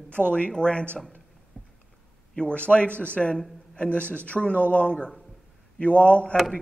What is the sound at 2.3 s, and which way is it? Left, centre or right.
A man's voice, left.